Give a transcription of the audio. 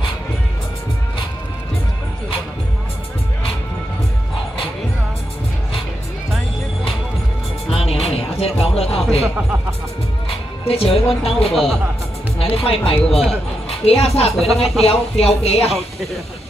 啊尔尔，啊这高乐到底，这笑阮兜有无？来咧拜拜有无？鸡仔杀过，咱爱雕雕鸡仔。